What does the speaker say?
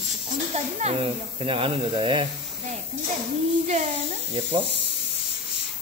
거기까지는 아니에요. 그냥 아는 여자애. 네, 근데 문제는 예뻐?